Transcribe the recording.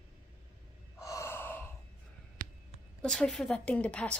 Let's wait for that thing to pass.